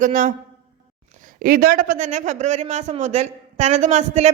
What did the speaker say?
ഇതോടൊപ്പം തന്നെ ഫെബ്രുവരി മാസം മുതൽ തനത് മാസത്തിലെ